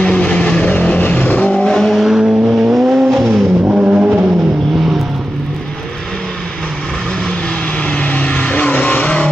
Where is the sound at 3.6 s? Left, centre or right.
Right.